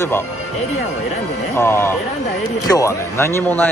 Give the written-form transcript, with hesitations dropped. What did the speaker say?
えば、エリアを選んでね。ああ、今日はね、何もない。